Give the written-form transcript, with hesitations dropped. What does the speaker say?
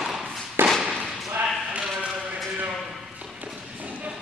Flat.